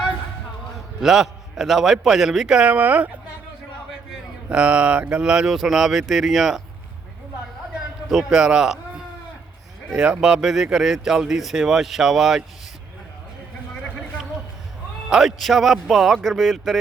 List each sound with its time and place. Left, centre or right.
1.0 s speech: centre
2.6 s speech: centre
4.4 s speech: centre
8.1 s speech: centre
10.0 s speech: centre
15.1 s speech: centre